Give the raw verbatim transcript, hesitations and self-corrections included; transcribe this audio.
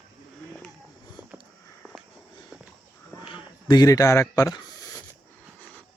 দিঘির এটা আর এক পার।